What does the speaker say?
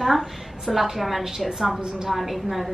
So luckily I managed to get the samples in time, even though the